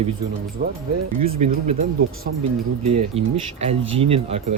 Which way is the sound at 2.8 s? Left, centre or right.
Right.